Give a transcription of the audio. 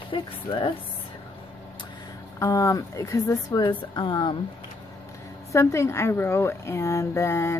Fix this. Because this was something I wrote and then